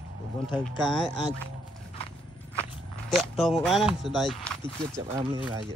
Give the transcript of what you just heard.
បងប្អូនត្រូវការអាចតាក់ទងមកបានណាសណ្ដែកតិចទៀតចាប់អាមមានហើយ។